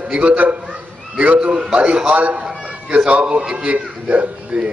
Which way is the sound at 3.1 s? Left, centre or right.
Right.